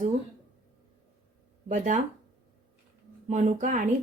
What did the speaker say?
बदाम, मनुका आणि.